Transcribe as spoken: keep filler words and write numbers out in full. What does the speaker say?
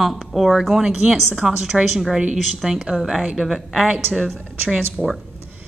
Or going against the concentration gradient, you should think of active, active transport.